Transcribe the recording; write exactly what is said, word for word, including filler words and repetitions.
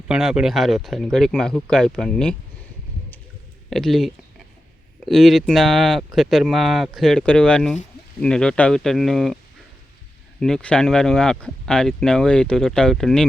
પણ આપણે સારો થાય ને ઘડીકમાં સુકાય પણ નહીં. એટલે એ રીતના ખેતરમાં ખેડ કરવાનું ને રોટાવેટરનું નુકસાનવાળું આ આ રીતના હોય તો રોટાવેટર નહીં.